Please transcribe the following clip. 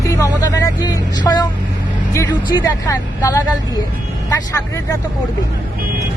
মমতা ব্যানার্জি স্বয়ং যে রুচি দেখান গালাগাল দিয়ে, তার সাকরেদরা তো করবেই।